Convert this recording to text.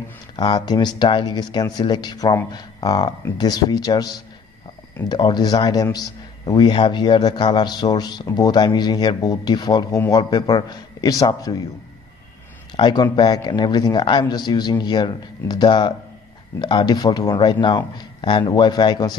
Theme style you guys can select from these features or these items. We have here the color source, both I'm using here, both default, home wallpaper, it's up to you. Icon pack and everything, I'm just using here the default one right now. And Wi-Fi icons.